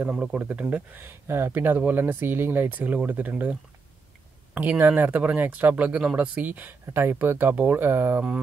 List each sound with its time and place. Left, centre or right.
0.4 s speech: right
4.6 s speech: right